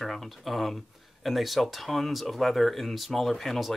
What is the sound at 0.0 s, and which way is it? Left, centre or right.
Speech, centre.